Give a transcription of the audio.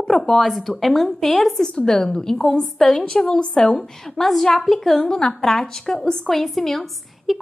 O propósito é manter-se estudando em constante evolução, mas já aplicando na prática os conhecimentos e